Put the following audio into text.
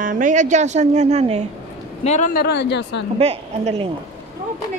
May adjustan yan, han eh. Meron adjustan. Abe, andali nga.